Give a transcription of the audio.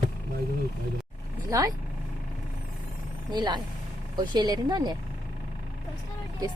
Maydanoz, maydanoz. Nilay. Nilay. Ojelerin anne. Göster.